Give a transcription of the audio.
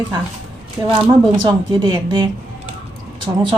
ค่ะ แต่ว่ามาเบิ่งช่องเจ๊แดงแน่ สองช่อง